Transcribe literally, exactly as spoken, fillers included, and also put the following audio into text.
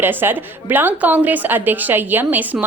Prasad, block Congress ಅಧ್ಯಕ್ಷ MS.